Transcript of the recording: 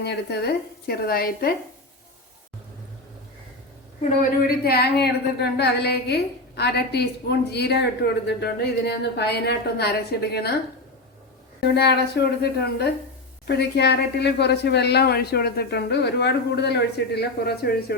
എടുത്തത് ചെറുതായിട്ട്. ഇവിടെ ഒരു പിടി തേങ്ങ എടുത്തിട്ടുണ്ട്. അതിലേക്ക് അര ടീസ്പൂൺ ജീരകം ഇട്ട് കൊടുത്തിട്ടുണ്ട്. ഇതിനെ ഒന്ന് ഫൈനായിട്ടൊന്ന് അരച്ചെടുക്കണം. ഇവിടെ അടച്ചു കൊടുത്തിട്ടുണ്ട്. ഇപ്പോഴീ ക്യാരറ്റിൽ കുറച്ച് വെള്ളം ഒഴിച്ചു കൊടുത്തിട്ടുണ്ട്. ഒരുപാട് കൂടുതൽ ഒഴിച്ചിട്ടില്ല, കുറച്ച് ഒഴിച്ചു.